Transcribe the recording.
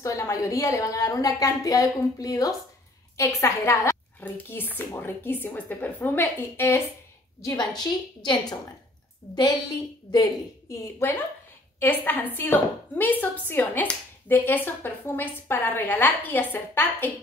De la mayoría le van a dar una cantidad de cumplidos exagerada. Riquísimo, riquísimo este perfume y es Givenchy Gentleman. Deli, deli. Y bueno, estas han sido mis opciones de esos perfumes para regalar y acertar en